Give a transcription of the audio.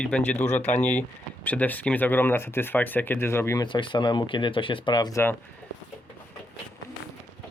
Będzie dużo taniej. Przede wszystkim jest ogromna satysfakcja, kiedy zrobimy coś samemu, kiedy to się sprawdza.